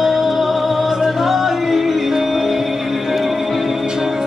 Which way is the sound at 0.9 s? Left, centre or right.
Centre.